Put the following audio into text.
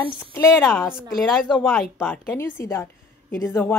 And sclera. Sclera is the white part. Can you see that? It is the white.